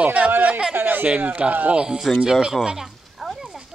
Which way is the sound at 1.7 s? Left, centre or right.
Right.